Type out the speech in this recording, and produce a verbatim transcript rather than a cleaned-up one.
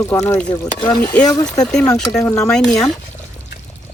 ঘন হয়ে যাব। তো আমি এই অবস্থাতেই মাংসটা এখন নামাই নিয়াম।